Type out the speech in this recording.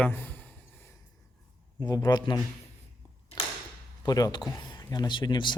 В обратному порядку. Я на сьогодні все.